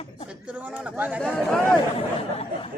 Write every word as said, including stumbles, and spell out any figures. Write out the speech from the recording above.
செத்துருவனும்.